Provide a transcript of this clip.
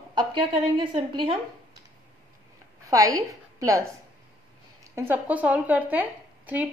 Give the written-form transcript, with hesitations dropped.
अब क्या करेंगे, सिंपली हम 5 प्लस इन सबको सॉल्व करते हैं। 3।